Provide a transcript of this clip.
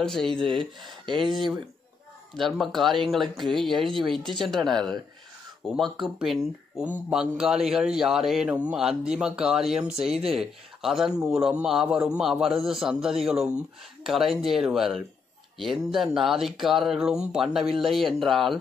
செய்து எழுதி தர்ம காரியங்களுக்கு எழுதி வைத்து சென்றனர். உமக்கு பின் உம் பங்காளிகள் யாரேனும் அந்திம காரியம் செய்து அதன் மூலம் அவரும் அவரது சந்ததிகளும் கரைந்தேறுவர். எந்த நாதிக்காரர்களும் பண்ணவில்லை என்றால்.